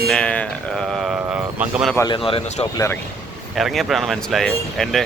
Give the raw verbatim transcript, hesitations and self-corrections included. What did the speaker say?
പിന്നെ മങ്കമനപ്പാളി എന്ന് പറയുന്ന സ്റ്റോപ്പിൽ ഇറങ്ങി. ഇറങ്ങിയപ്പോഴാണ് മനസ്സിലായത് എന്റെ.